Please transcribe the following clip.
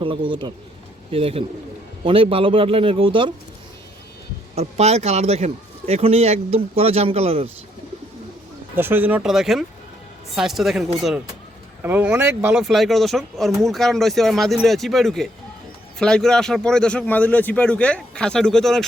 কবুতরটার এই দেখেন, অনেক ভালো ব্লাড লাইনের কবুতর। আর পায়ের কালার দেখেন, এখনই একদম করা জাম কালারের। দর্শক, এই যে নটটা দেখেন, সাইজটা দেখেন কবুতরের, এবং অনেক ভালো ফ্লাই করে দর্শক। আর মূল কারণ রয়েছে ওই মাদির লইয়া চিপাই ঢুকে, ফ্লাই করে আসার পরে দর্শক মাদির লইয়া চিপাই ঢুকে, খাঁচা ঢুকে তো অনেক।